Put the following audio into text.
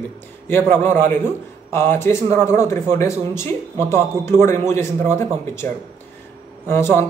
ఏ problem రాలేదు. చేసిన తర్వాత కూడా 3-4 డేస్ ఉంచి మొత్తం ఆ కుట్లు కూడా రిమూవ్ చేసిన తర్వాతే పంపించారు. సో.